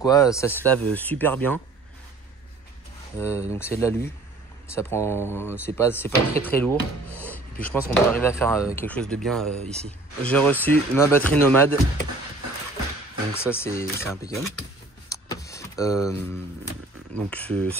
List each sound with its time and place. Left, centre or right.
0.0 s speech: centre
3.2 s speech: centre
13.3 s speech: centre
15.0 s vehicle: centre
17.1 s speech: centre